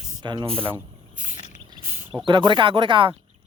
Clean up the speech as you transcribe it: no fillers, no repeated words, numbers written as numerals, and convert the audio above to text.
Kano bilang. Okay na, guri ka, guri ka.